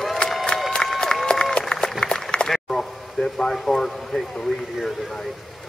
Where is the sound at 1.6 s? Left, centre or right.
Centre.